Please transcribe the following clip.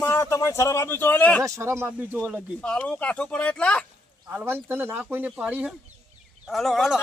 તમારી શરમ આપી જો લે. તને શરમ આપવી જોવે લગી. આલુ કાઠું પડે એટલા. હાલવાની તને ના કોઈને પાડી હે? હાલો હાલો.